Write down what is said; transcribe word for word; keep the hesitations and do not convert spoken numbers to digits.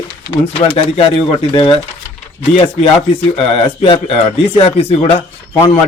Municipality ಅಧಿಕಾರಿಗೂ ಕೊಟ್ಟಿದ್ದೇವೆ. D S P office, S P ಆಫೀ D C ಆಫೀಸಿಗೆ ಕೂಡ ಫೋನ್ ಮಾಡಿ.